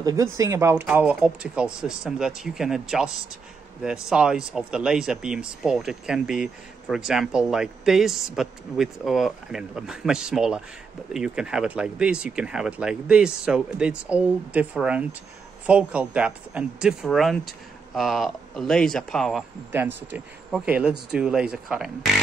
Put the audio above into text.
The good thing about our optical system that you can adjust the size of the laser beam spot. It can be, for example, like this, but with, I mean, much smaller. But you can have it like this, you can have it like this. So it's all different focal depth and different laser power density. Okay, let's do laser cutting.